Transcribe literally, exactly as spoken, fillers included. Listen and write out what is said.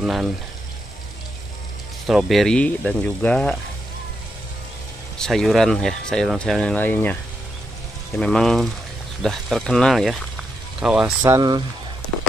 Stroberi dan juga sayuran ya, sayuran-sayuran lainnya. Ya, memang sudah terkenal ya kawasan.